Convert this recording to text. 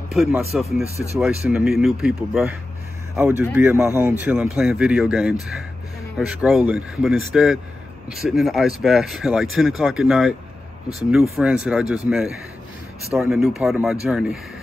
Putting myself in this situation to meet new people, bro. I would just be at my home chilling, playing video games or scrolling. But instead, I'm sitting in the ice bath at like 10 o'clock at night with some new friends that I just met, starting a new part of my journey.